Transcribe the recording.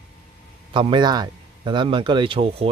ทำไม่ได้ ดังนั้นมันก็เลยโชว์โค้ด